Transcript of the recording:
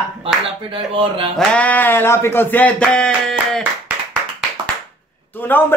Para lápiz no hay borra. ¡Lápiz consciente! Tu nombre.